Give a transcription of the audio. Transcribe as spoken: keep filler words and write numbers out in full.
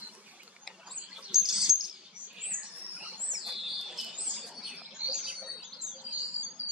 (no speech)